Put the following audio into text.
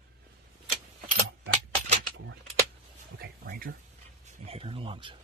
No, back, back, forward. Okay, Ranger, inhaler in the lungs.